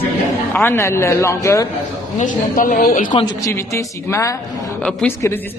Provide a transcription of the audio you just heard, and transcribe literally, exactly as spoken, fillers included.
عندنا ال longueur، نجمو نطلعوا ال conductivité sigma puisque.